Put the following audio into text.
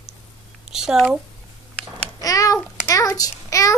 So? Ow! Ouch! Ouch!